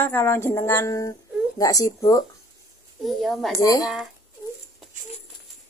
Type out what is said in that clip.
Kalau jenengan nggak sibuk. Iya, Mbak Sarah.